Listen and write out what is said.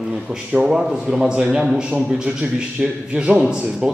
kościoła, do zgromadzenia muszą być rzeczywiście wierzący, bo